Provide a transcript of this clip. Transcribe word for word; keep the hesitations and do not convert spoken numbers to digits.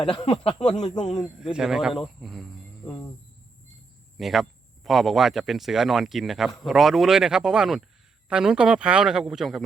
นะมะพร้าวมันไม่ต้อง ใช่ไหมครับ เนาะ อืม อืม นี่ครับ พ่อบอกว่าจะเป็นเสือนอนกินนะครับ รอดูเลยนะครับ เพราะว่านู่นทางนู้นก็มะพร้าวนะครับคุณผู้ชมครับ